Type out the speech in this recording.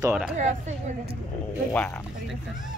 Wow.